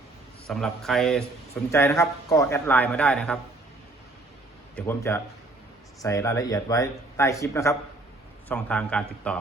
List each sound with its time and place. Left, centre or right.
0.4 s a man's voice: centre
4.7 s a man's voice: centre